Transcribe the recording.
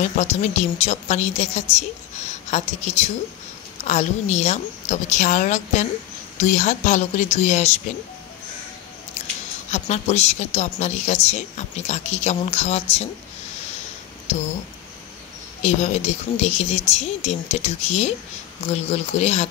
আমি প্রথমে ডিম চপ বানিয়ে দেখাচ্ছি। হাতে কিছু আলু নিলাম, তবে খেয়াল রাখবেন দুই হাত ভালো করে ধুয়ে আসবেন। আপনার পরিষ্কার তো আপনারই কাছে, আপনি কাকে কেমন খাওয়াচ্ছেন। তো এইভাবে দেখুন, দেখিয়ে দিচ্ছি, ডিমটা ঢুকিয়ে গোল গোল করে হাত।